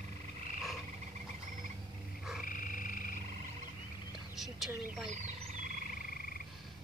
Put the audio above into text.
Don't you turn and bite.